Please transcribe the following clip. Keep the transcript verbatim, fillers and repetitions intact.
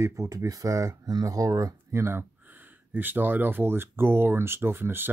People, to be fair, and the horror, you know. He started off all this gore and stuff in the